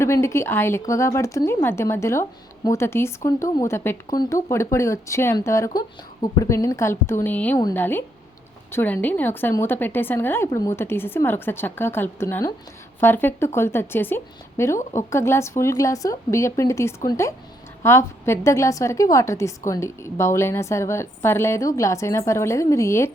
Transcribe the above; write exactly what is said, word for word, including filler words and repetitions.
పిండికి ఆయిల్ ఎక్కువగా పడుతుంది. మధ్య మధ్యలో మూత తీసుకుంటూ మూత పెట్టుకుంటూ పొడి పొడి వచ్చేంత వరకు ఉప్పుడు పిండిని కలుపుతూనే ఉండాలి. చూడండి, నేను ఒకసారి మూత పెట్టేశాను కదా, ఇప్పుడు మూత తీసేసి మరొకసారి చక్కగా కలుపుతున్నాను. పర్ఫెక్ట్ కొలత వచ్చేసి మీరు ఒక్క glass full glass బియ్యపిండి తీసుకుంటే హాఫ్ పెద్ద గ్లాస్ వరకు వాటర్ తీసుకోండి. బౌల్ అయినా సర్వ పర్లేదు, గ్లాస్ అయినా పర్వాలేదు, మీరు ఏ